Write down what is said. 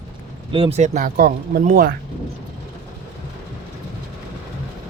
ลืมเซตหน้ากล้องมันมั่ว